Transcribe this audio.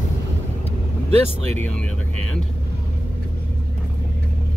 This lady, on the other hand,